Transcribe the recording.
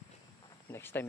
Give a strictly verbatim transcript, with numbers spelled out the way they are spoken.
Next time.